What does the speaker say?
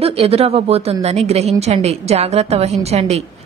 ఎదురవ్వబోతుందని గ్రహించండి. జాగ్రత్త వహించండి.